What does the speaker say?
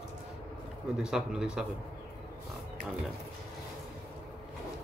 ওদিক চাপেন, ওদিক চাপেন। আনলেন।